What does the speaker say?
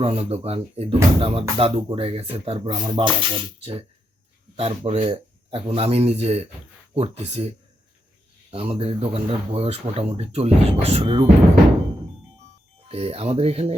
পুরানো দোকান। এই দোকানটা আমার দাদু করে গেছে, তারপর আমার বাবা করছে, তারপরে এখন আমি নিজে করতেছি। আমাদের এই দোকানটার বয়স মোটামুটি 40 বছরের উপরে। তো আমাদের এখানে।